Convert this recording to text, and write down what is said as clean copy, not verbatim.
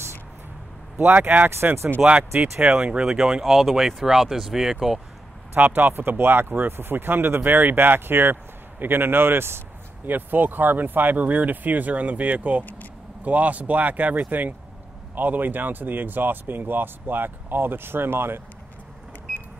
Black accents and black detailing really going all the way throughout this vehicle, topped off with a black roof. If we come to the very back here, you're gonna notice you get full carbon fiber rear diffuser on the vehicle, gloss black everything, all the way down to the exhaust being gloss black, all the trim on it.